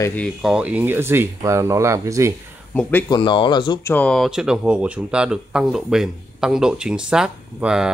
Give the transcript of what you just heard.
Thì có ý nghĩa gì và nó làm cái gì? Mục đích của nó là giúp cho chiếc đồng hồ của chúng ta được tăng độ bền, tăng độ chính xác và.